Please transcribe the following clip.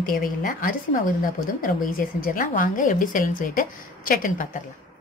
தேவையில்லை. அரிசி மாவு இருந்தால் போதும், ரொம்ப ஈஸியாக செஞ்சிடலாம். வாங்க எப்படி செய்யலாம்னு சொல்லிட்டு சட்டுன்னு பார்த்துடலாம்.